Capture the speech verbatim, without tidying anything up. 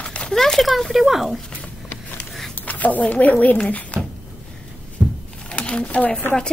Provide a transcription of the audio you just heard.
It's actually going pretty well. Oh, wait, wait, wait a minute. Oh, I forgot to.